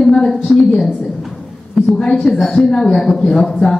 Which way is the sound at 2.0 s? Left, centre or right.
Left.